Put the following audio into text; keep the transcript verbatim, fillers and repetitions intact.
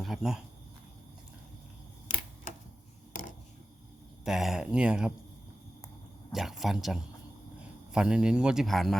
นะครับเนาะ แต่เนี่ยครับ อยากฟันจัง ฟันเน้นๆงวดที่ผ่านมา